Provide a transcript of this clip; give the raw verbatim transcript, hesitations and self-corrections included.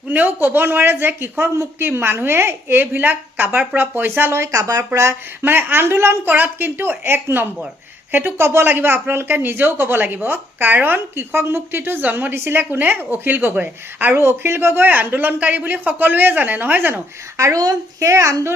কোনেও ক'ব নোৱাৰে যে কৃষক মুক্তি মানুহে এইবিলাক কাৰোবাৰ পৰা পইচা লয়, কাৰোবাৰ পৰা মানে আন্দোলন কৰাত কিন্তু এক নম্বৰ। সেইটো ক'ব লাগিব, আপোনালোকে নিজেও ক'ব লাগিব। কাৰণ কৃষক মুক্তিটো জন্ম দিছিলে কোনে? অখিল গগৈ। আৰু অখিল গগৈ আন্দোলনকাৰী বুলি সকলোৱে জানে, নহয় জানো? আৰু সেই আন্দোলন।